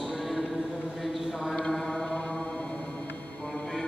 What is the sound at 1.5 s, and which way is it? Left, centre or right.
Mantra, centre.